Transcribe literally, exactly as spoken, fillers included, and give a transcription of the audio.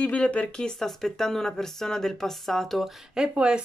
Per chi sta aspettando una persona del passato e può essere.